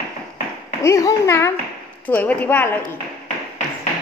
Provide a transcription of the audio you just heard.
อุ้ยห้องน้ำสวยกว่าที่บ้านเราอีก